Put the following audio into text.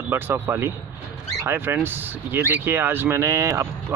Birds of Bali. Hi friends, ये देखिए आज मैंने।